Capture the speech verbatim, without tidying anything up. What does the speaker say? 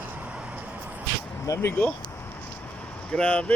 Lamig oh. Grabe.